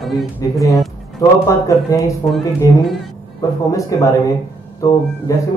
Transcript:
अभी दिख रहे हैं। तो अब बात करते हैं इस फोन के गेमिंग परफॉर्मेंस के बारे में। तो जैसे